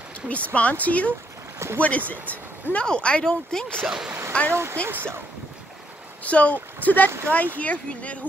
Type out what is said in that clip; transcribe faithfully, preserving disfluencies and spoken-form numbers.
Respond to you? What is it? No, I don't think so. I don't think so. So to that guy here who, who